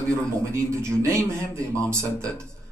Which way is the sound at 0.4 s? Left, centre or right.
Right.